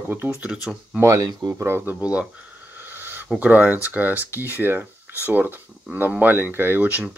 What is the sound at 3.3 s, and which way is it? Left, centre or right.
Speech, centre.